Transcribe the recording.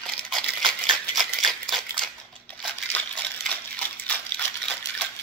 (no speech)